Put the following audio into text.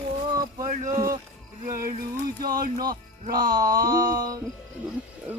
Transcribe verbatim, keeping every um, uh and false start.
પડો રણુજાનો રાજ.